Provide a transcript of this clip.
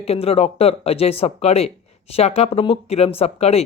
केंद्र डॉक्टर अजय सपकाळे, शाखा प्रमुख किरण सपकाळे.